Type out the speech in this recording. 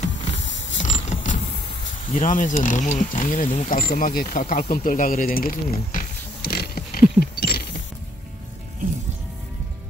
일하면서 너무 작년에 너무 깔끔하게 깔끔 떨다 그래야 된 거지 뭐.